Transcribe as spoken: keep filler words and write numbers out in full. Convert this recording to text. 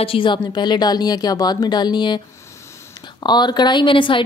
चीज़ आपने पहले डालनी है, क्या बाद में डालनी है। और कढ़ाई मैंने साइड।